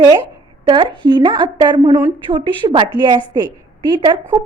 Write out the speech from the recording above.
तर हिना अत्तर म्हणून छोटीशी बाटली असते, ती तर खूप.